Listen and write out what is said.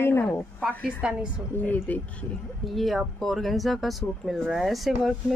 ना हो। पाकिस्तानी सूट। ये देखिए, ये आपको ऑर्गेन्जा का सूट मिल रहा है ऐसे वर्क में।